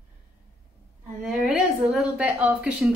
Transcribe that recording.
And there it is, a little bit of cushion